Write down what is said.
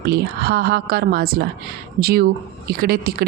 हाहाकार माजला. जीव इकडे तिकडे.